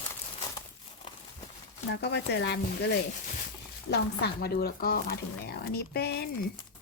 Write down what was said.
แล้วก็มาเจอร้านนี้ก็เลย ลองสั่งมาดูแล้วก็มาถึงแล้ว อันนี้เป็น